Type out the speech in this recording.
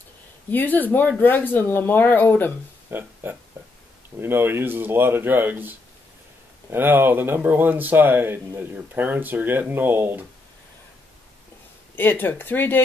Uses more drugs than Lamar Odom. We know he uses a lot of drugs. And now, the number one sign that your parents are getting old. It took 3 days.